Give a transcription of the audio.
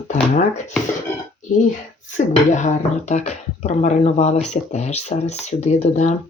Так. І цибуля гарно так промаринувалася, теж зараз сюди додам.